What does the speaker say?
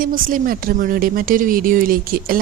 മുസ്ലിം മാട്രിമോണിയുടെ മറ്റൊരു വീഡിയോയിലേക്ക്.